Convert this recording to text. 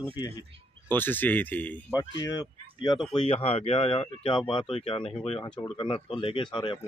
उनकी यही थी। कोशिश यही थी। बाकी या तो कोई यहाँ आ गया या क्या बात हुई क्या नहीं, वो यहाँ छोड़कर नट तो ले गए सारे अपने।